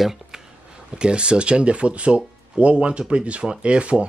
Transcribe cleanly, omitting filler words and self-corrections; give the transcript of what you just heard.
Okay, so change the photo. So what we want to print is from A4.